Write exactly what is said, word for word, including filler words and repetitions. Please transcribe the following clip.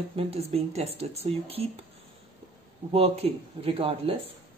Commitment is being tested. So you keep working regardless.